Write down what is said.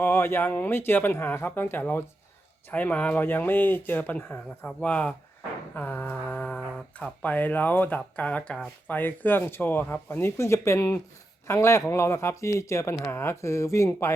ก็ยังไม่เจอปัญหาครับตั้งแต่เรา ใช้มาเรายังไม่เจอปัญหานะครับว่า ขับไปแล้วดับกลางอากาศไฟเครื่องโชว์ครับวันนี้เพิ่งจะเป็นครั้งแรกของเรานะครับ ที่เจอปัญหาคือวิ่งไป